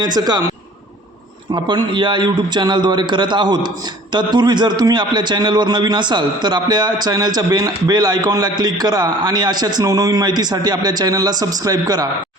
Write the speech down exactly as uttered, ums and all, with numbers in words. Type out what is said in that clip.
काम आपण या यूट्यूब चॅनलद्वारे करत आहोत. तत्पूर्वी जर तुम्ही आपल्या चॅनलवर नवीन असाल तर आपल्या चॅनलच्या बेन बेल आयकॉनला क्लिक करा आणि अशाच नवनवीन माहितीसाठी आपल्या चॅनलला सबस्क्राईब करा.